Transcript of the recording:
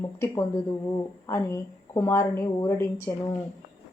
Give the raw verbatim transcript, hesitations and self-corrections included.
ముక్తి పొందుదువు అని కుమారుని ఊరడించెను.